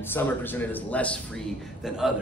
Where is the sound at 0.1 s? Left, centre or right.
Centre.